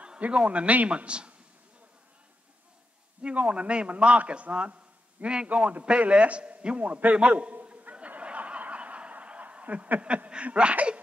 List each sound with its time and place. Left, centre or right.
0.3 s a man's voice: right
3.2 s a man's voice: right
7.2 s snicker: right